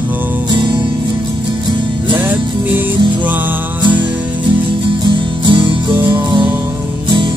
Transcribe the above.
Home. Let me try to go.